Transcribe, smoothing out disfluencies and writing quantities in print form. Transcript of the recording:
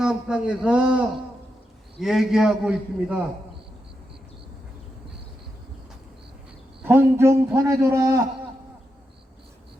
땅에서 얘기하고 있습니다. 선 좀 선해줘라.